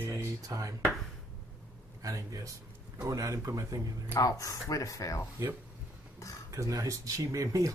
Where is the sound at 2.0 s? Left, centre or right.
Right.